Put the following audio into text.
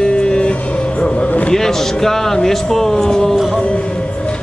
יש כאן, יש פה.